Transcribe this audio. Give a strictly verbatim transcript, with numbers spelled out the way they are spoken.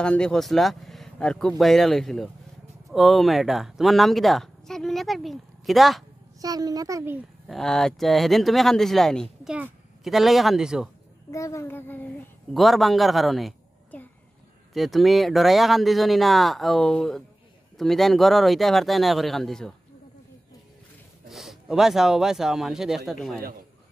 কান্দি খসলা আর খুব ভাইরাল হয়েছিল। ও মেয়েটা, তোমার নাম কিতা? শারমিনা পারভিন। কিতা? শারমিনা পারভিন। আচ্ছা, সেদিন তুমি কান্দিছিলা নি? যা। কিতার লাগে কান্দিছো? ঘর ভাঙ্গার কারণে। ঘর ভাঙ্গার কারণে? যা। তে তুমি ডরাইয়া কান্দিছো নি না ও তুমি তাইন ঘৰৰ রইতাই ফারতাই নাই করে কান্দিছো? ওবা চাও, ওবা চাও, মানুষে দেখতা তোমার।